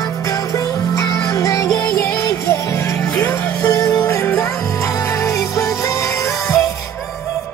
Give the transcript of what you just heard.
The way I'm like, yeah. You and I is perfect.